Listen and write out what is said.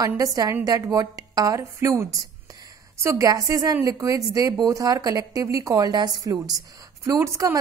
Understand that what are fluids. So gases and liquids, they both are collectively called as fluids. Fluids का